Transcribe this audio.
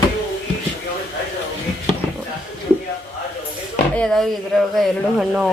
ಅದಾವ ಇದ್ರೊಳಗೆ ಎರಡು ಹಣ್ಣು.